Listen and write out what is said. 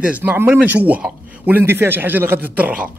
دازت، ما عمري ما نشوهها ولا ندير فيها شي حاجة اللي غادي تضرها.